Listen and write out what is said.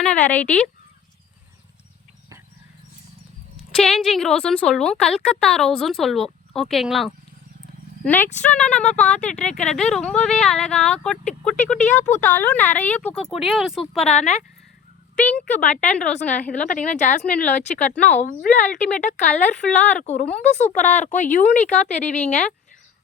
Variety. Changing ரோஸுன்னு சொல்லுவோம், கல்கத்தா ரோஸுன்னு சொல்லுவோம். ஓகேங்களா? நெக்ஸ்ட் ஒன்று நம்ம பார்த்துட்டு இருக்கிறது ரொம்பவே அழகாக குட்டி குட்டி குட்டியாக பூத்தாலும் நிறைய பூக்கக்கூடிய ஒரு சூப்பரான பிங்க் பட்டன் ரோஸுங்க. இதெல்லாம் பார்த்தீங்கன்னா ஜாஸ்மினில் வச்சு கட்டினா அவ்வளோ அல்டிமேட்டாக கலர்ஃபுல்லாக இருக்கும், ரொம்ப சூப்பராக இருக்கும், யூனிக்காக தெரிவிங்க.